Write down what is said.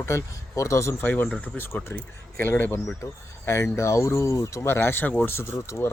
Total ₹4500 ಕೊಟ್ರಿ ಕೆಳಗಡೆ ಬಂದುಬಿಟ್ಟು. ಆ್ಯಂಡ್ ಅವರು ತುಂಬ ರ್ಯಾಶಾಗಿ ಓಡಿಸಿದ್ರು, ತುಂಬ.